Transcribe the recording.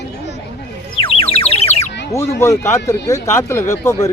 ஊதும்போது காற்று இருக்குது, காற்றுல வெப்பம்.